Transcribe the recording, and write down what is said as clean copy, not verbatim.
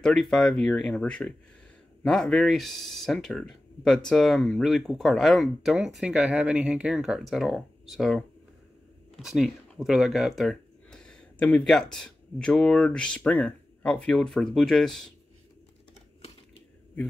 35-year anniversary. Not very centered, but really cool card. I don't think I have any Hank Aaron cards at all, so it's neat. We'll throw that guy up there. Then we've got George Springer, outfield for the Blue Jays. We've